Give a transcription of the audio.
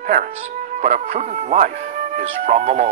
Parents, but a prudent wife is from the Lord.